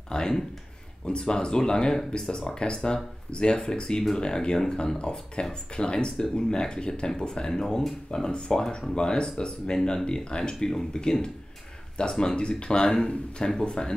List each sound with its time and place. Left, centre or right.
0.1 s speech: left